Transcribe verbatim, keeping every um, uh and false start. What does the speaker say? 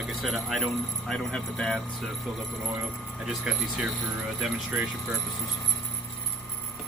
Like I said, I don't I don't have the baths uh, filled up with oil. I just got these here for uh, demonstration purposes.